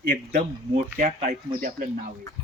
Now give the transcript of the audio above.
एकदम मोठ्या टाईपमध्ये आपलं नाव आहे.